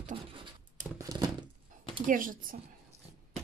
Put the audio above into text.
Держится.